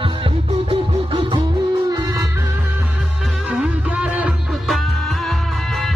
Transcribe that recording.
Kupu-kupu kupu. Udara rumputan.